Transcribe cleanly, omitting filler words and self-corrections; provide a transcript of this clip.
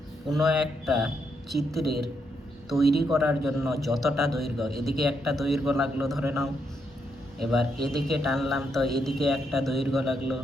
কোনো একটা চিত্রের তৈরি করার জন্য যতটা দৈর্ঘ্য, এদিকে একটা দৈর্ঘ্য লাগলো ধরে নাও, এবার এদিকে টানলাম তো এদিকে একটা দৈর্ঘ্য লাগলো।